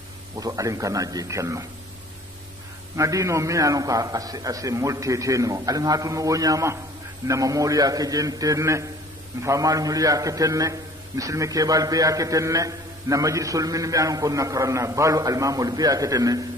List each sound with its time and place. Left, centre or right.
0.4 s a man's voice: right
3.0 s a man's voice: right